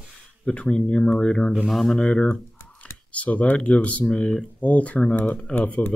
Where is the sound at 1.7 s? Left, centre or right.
Centre.